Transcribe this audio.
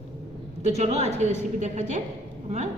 তো চলো আজকে রেসিপি দেখা যায় আমার।